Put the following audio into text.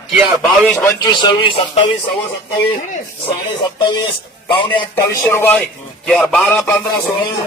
की 22, 25, 26, 27, 27.25, 27.5, 7.75 रुपये. की 12, 15, 16.